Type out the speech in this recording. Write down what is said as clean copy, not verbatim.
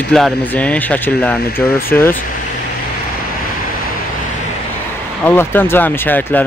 Şəhidlərimizin şəkillərini görürsünüz. Allahdan cəmi şəhidlərin.